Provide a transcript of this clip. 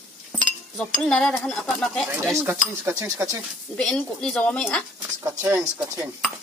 Jopil nara rahan apa make? Dai, dai, skacheng, skacheng, skacheng. Be·en kuli jawame a. Skacheng, skacheng.